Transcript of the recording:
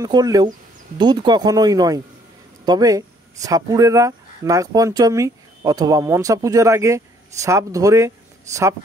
করলেও দুধ কখনোই নয়। তবে সাপুড়েরা নাগপঞ্চমী অথবা মনসা পুজোর আগে সাপ ধরে সাপ।